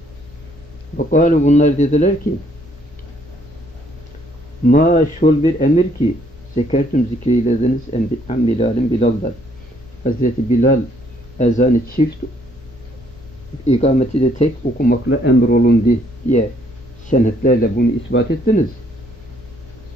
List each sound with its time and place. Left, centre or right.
0.9 s speech: centre
4.6 s speech: centre
13.7 s speech: centre
17.1 s speech: centre